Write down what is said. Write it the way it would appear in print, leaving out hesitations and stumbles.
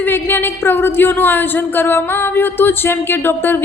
વૈજ્ઞાનિક પ્રવૃત્તિઓનું આયોજન કરવામાં આવ્યું હતું, જેમ કે ડોક્ટર.